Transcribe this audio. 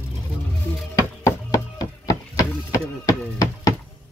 והיא מתיישבת.